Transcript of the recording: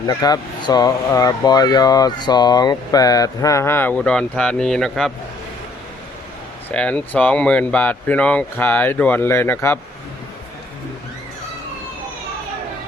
นะครับสบย2855อุดรธานีนะครับ120,000 บาทพี่น้องขายด่วนเลยนะครับ